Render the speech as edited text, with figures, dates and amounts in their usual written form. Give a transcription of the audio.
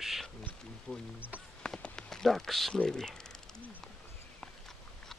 Ducks, maybe.